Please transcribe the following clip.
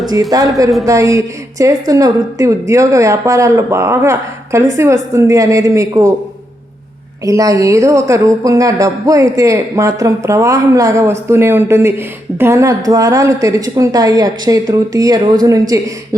జీతాలు పెరుగుతాయి. చేస్తున్న వృత్తి ఉద్యోగ వ్యాపారాల్లో బాగా కలిసి వస్తుంది అనేది మీకు ఇలా ఏదో ఒక రూపంగా డబ్బు అయితే మాత్రం ప్రవాహంలాగా వస్తూనే ఉంటుంది. ధన ద్వారాలు తెరుచుకుంటాయి అక్షయ తృతీయ రోజు నుంచి.